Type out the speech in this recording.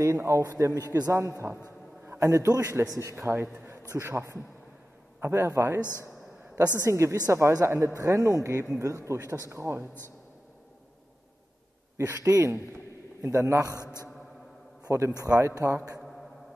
Den auf, der mich gesandt hat. Eine Durchlässigkeit zu schaffen. Aber er weiß, dass es in gewisser Weise eine Trennung geben wird durch das Kreuz. Wir stehen in der Nacht vor dem Freitag.